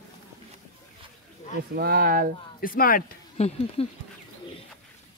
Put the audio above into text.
Smile. Smart.